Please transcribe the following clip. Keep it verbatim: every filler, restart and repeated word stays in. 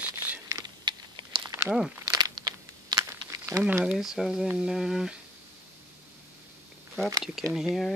Oh, somehow this wasn't uh, popped. You can hear.